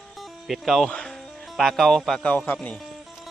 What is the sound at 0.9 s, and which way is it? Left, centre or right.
Speech, centre.